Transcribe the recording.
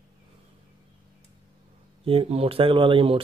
ये मोटरसाइकिल वाला ये।